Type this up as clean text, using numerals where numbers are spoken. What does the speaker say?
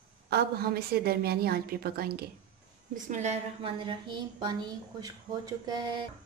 अब हम इसे दरमियानी आंच पे पकाएंगे। बिस्मिल्लाहिर्रहमानिर्रहीम। पानी खुश्क हो चुका है।